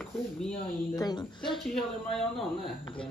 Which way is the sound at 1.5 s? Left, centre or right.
Centre.